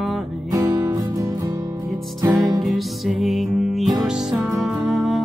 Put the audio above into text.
It's time to sing your song.